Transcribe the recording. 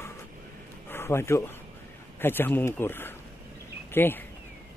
Waduk Gajah Mungkur. Oke.